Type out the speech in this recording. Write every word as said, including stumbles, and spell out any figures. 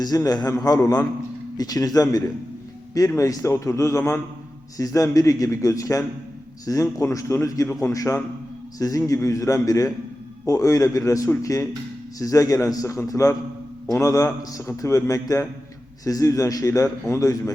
Sizinle hemhal olan içinizden biri. Bir mecliste oturduğu zaman sizden biri gibi gözüken, sizin konuştuğunuz gibi konuşan, sizin gibi üzülen biri, o öyle bir Resul ki size gelen sıkıntılar ona da sıkıntı vermekte, sizi üzen şeyler onu da üzmekte.